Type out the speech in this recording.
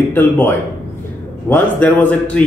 Little boy. Once there was a tree.